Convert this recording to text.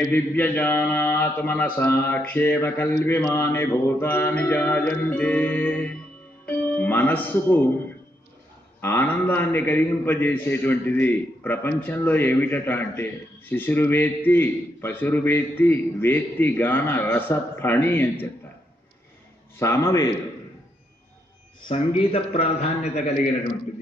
దివ్యజానాత్ మనసాక్షేవ కల్విమాని భూతాని జాయంతే. మనస్సుకు ఆనందాన్ని కలిగింపజేసేటువంటిది ప్రపంచంలో ఏమిటట అంటే శిశురువేత్తి పశురువేత్తి వేత్తి గాన రస ఫణి అని చెప్తారు. సామవేదం సంగీత ప్రాధాన్యత కలిగినటువంటిది.